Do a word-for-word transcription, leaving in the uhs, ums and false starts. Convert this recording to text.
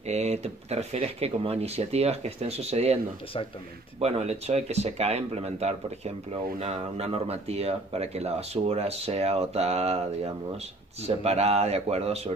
Eh, ¿te, te refieres que como a iniciativas que estén sucediendo? Exactamente. Bueno, el hecho de que se acabe de implementar, por ejemplo, una, una normativa para que la basura sea botada, digamos, separada de acuerdo a su